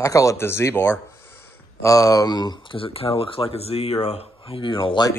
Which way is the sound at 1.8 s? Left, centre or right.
Left.